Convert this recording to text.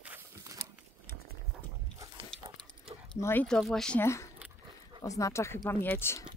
No i to właśnie oznacza chyba mieć.